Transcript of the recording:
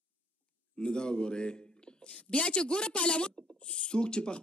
نو دا وګورئ. بیا چې ګوره پهلوان. څوک چې په.